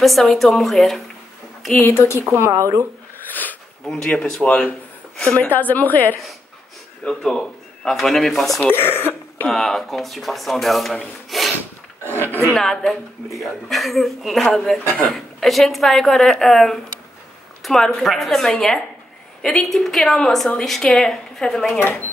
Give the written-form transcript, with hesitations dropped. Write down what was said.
E estou a morrer. E estou aqui com o Mauro. Bom dia, pessoal. Também estás a morrer? Eu tô. A Vânia me passou a constipação dela pra mim. De nada. Obrigado. De nada. A gente vai agora tomar o café da manhã. Eu digo tipo pequeno almoço, ele diz que é café da manhã.